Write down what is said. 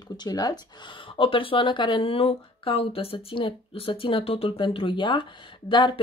Cu ceilalți. O persoană care nu caută să țină totul pentru ea, dar pe